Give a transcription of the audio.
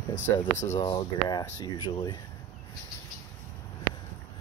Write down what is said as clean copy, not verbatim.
Like I said, this is all grass usually.